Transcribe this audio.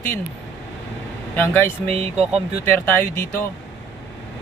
Yan guys, may ko-computer tayo dito.